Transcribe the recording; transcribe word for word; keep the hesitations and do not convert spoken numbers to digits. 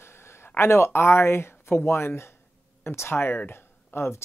I know I, for one, am tired of